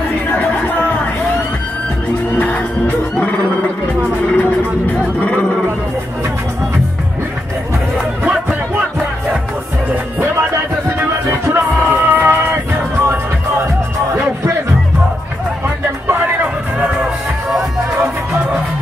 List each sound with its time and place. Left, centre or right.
0.5 s a sound: left
2.3 s music: left
4.4 s music: left
11.0 s music: right